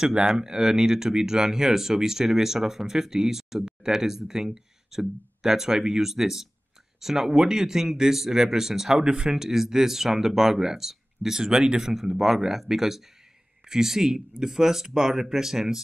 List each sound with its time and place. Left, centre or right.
0.0 s speech: right
9.0 s speech: right
9.4 s speech: centre
11.9 s speech: centre